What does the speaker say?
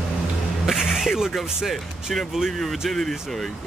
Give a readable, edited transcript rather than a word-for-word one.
You look upset. She didn't believe your virginity story.